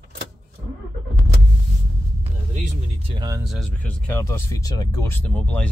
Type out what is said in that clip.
Now the reason we need two hands is because the car does feature a ghost immobiliser.